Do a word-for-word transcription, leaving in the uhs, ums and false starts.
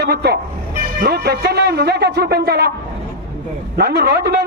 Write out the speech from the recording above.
ప్రభుత్వం నువ్వు ప్రత్యామ్నాయం నువ్వేగా చూపించాలా? నన్ను రోడ్డు మీద.